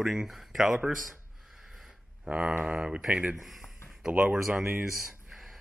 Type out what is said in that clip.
Calipers. We painted the lowers on these.